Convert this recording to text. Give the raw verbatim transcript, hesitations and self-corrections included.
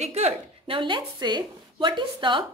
Good. Now let's say what is the